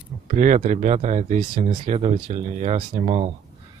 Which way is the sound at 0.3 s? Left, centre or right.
Right.